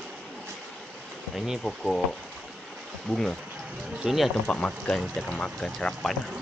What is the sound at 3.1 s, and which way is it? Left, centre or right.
Speech, left.